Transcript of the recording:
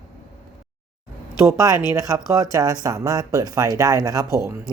ตัวป้ายนี้นะครับก็จะสามารถเปิดไฟได้นะครับผม